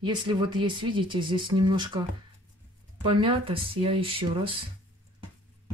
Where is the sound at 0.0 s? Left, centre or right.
Centre.